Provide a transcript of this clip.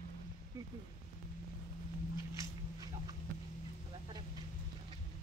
No. Vabbè, fare.